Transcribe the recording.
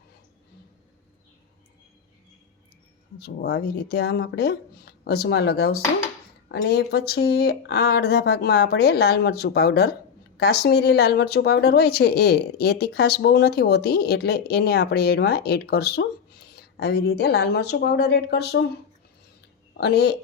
જો આવી રીતે આમ આપણે અજમા લગાવશું અને પછી આ અડધા ભાગમાં આપણે લાલ મરચું પાવડર, કાશ્મીરી લાલ મરચું પાવડર હોય છે એ તીખાશ બહુ નથી હોતી, એટલે એને આપણે એમાં એડ કરશું. આવી રીતે લાલ મરચું પાવડર એડ કરશું અને.